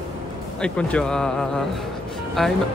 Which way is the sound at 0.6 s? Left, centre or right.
Centre.